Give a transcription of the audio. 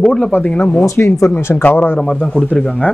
போர்டில் பார்த்தீங்கன்னா mostly information cover ஆகிற மாதிரி தான் கொடுத்துருக்காங்க.